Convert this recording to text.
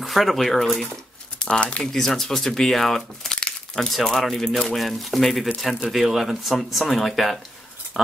Incredibly early. I think these aren't supposed to be out until I don't even know when, maybe the 10th or the 11th, something like that.